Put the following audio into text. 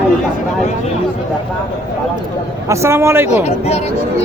আসসালামু আলাইকুম।